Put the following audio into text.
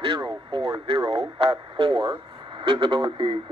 040 at 4, visibility.